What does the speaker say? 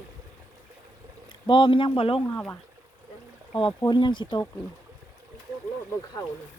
บ่ มันยังบ่ลงเฮาว่า เพราะว่าฝนยังสิตกอยู่ ตกโลด เบิ่งข้าวนี่